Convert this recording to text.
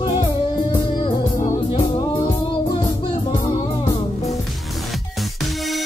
You'll always be mine.